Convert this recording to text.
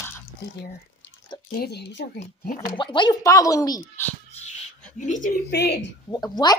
There, there. There, there, it's okay. There, there. Why are you following me? You need to be fed. What?